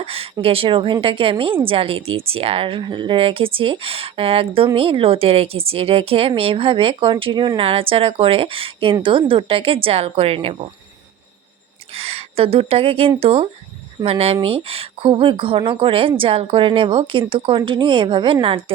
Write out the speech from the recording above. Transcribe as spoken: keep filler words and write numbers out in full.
গ্যাসের ওভেনটাকে আমি জ্বালিয়ে দিয়েছি আর রেখেছি একদমই লোতে রেখেছি। রেখে আমি এভাবে কন্টিনিউ নাড়াচাড়া করে কিন্তু দুধটাকে জাল করে নেব। তো দুধটাকে কিন্তু মানে আমি খুবই ঘন করে জাল করে নেব, কিন্তু কন্টিনিউ এভাবে নাড়তে।